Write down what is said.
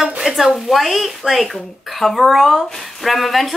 It's a white like coverall, but I'm eventually